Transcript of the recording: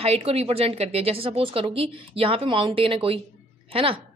Height को represent करती है। जैसे सपोज करो कि यहाँ पे माउंटेन है कोई, है ना।